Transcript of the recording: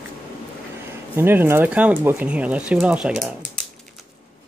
And there's another comic book in here. Let's see what else I got.